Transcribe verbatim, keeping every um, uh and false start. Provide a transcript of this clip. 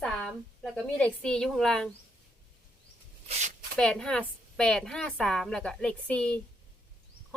สามแล้วก็มีเลขสี่อยู่ข้างล่าง แปดห้าแปดห้าสามแล้วก็เลขสี่